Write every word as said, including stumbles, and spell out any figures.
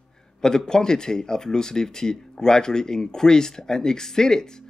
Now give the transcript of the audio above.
But the quantity of loose leaf tea gradually increased and exceeded.